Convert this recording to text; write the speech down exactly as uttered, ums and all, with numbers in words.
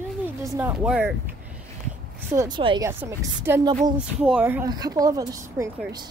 Really does not work. So that's why I got some extendables for a couple of other sprinklers.